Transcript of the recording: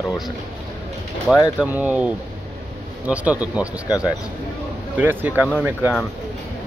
Дороже. Поэтому, ну что тут можно сказать? Турецкая экономика.